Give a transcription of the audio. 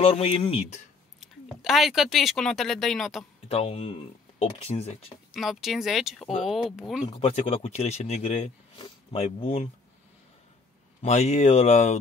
La urmă e mid. Hai că tu ești cu notele, dă-i notă. Îi dau un 8,50. 8,50? Oh, bun. În comparație cu ăla cu cireșe negre, mai bun. Mai e ăla.